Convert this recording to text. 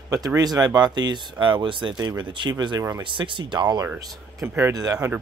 But the reason I bought these was that they were the cheapest. They were only $60 compared to the 100